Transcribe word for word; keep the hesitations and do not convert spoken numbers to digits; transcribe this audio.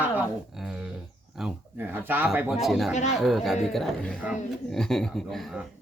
เอา เออเอา เนี่ยหักษาไปพร้อม สินะเออกาบีก็ได้ ๆเอาลงอ่ะ